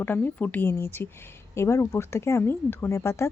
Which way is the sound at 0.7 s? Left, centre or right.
Left.